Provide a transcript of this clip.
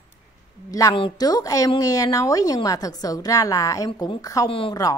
Lần trước em nghe nói nhưng mà thực sự ra là em cũng không rõ.